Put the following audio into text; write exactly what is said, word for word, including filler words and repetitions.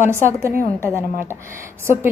కొనసాగుతూనే ఉంటుంది అనమాట. సో.